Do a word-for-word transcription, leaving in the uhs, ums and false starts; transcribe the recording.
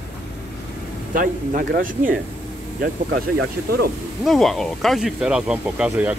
Daj, nagrasz mnie. Ja pokażę, jak się to robi. No właśnie, o, Kazik teraz wam pokaże, jak